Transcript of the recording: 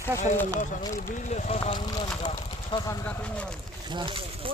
শ্মশান, শ্মশান, ওই বিলে শ্মশান উন্নয়ন ঘাট, শ্মশান ঘাট উন্নয়ন। হ্যাঁ।